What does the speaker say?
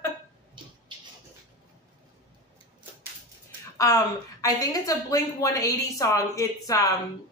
I think it's a Blink 180 song. It's